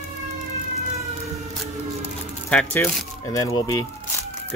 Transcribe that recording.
Pack two, and then we'll be